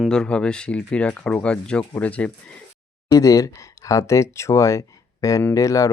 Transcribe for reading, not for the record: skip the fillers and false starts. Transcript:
সুন্দরভাবে শিল্পীরা কারুকার্য করেছে। এদের হাতের ছোঁয়ায় প্যান্ডেল।